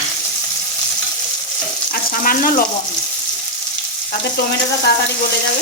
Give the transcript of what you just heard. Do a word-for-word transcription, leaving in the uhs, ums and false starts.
আর সামান্য লবণ, তাতে টমেটোটা তাড়াতাড়ি গলে যাবে।